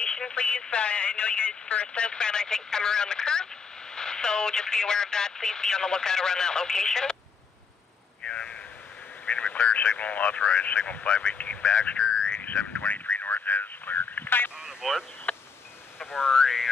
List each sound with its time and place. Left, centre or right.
0.0 s speech: centre
8.2 s vehicle: centre
9.2 s speech: left
14.6 s a sound: centre
15.3 s a sound: left
16.3 s speech: centre